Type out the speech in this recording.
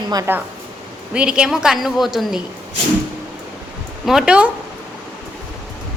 అనమాట. వీడికేమో కన్ను పోతుంది. మోటు.